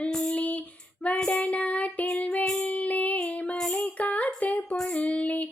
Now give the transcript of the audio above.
வடநாட்டில் வெள்ளி மலை காத்து புள்ளி.